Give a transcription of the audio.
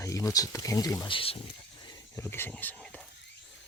이 버섯도 굉장히 맛있습니다. 이렇게 생겼습니다.